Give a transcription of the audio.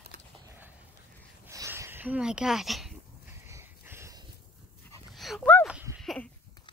Oh my god. Whoa!